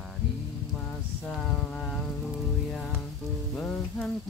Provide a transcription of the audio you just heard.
Dari masa lalu yang menghantui.